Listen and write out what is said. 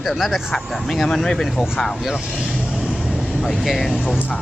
แต่น่าจะขัดอ่ะ ไม่งั้นมันไม่เป็นขาวๆเยอะหรอก หอยแครงขาวๆ